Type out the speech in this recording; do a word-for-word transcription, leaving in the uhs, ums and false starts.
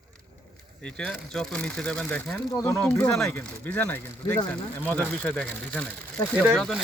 এইটা যত নিচে যাবেন দেখেন কোনো ভিজা নাই কিন্তু, ভিজা নাই কিন্তু, দেখছেন মজার বিষয় দেখেন ভিজা নাই। যত।